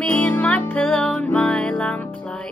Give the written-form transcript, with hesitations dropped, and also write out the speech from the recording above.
Me and my pillow and my lamplight.